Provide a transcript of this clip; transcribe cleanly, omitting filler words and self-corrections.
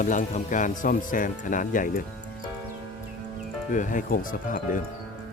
กำลังทำการซ่อมแซมขนาดใหญ่เลย เพื่อให้คงสภาพเดิม